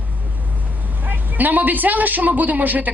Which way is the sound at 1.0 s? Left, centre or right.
Right.